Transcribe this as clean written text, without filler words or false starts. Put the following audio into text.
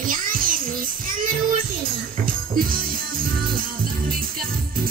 Ja je nisam ružila. Moja mala Barbika.